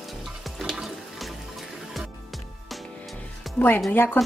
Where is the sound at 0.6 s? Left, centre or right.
Centre.